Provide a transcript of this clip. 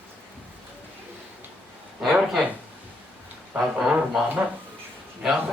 Diyor ki, lan oğul Mahmud, ne yapıyorsun?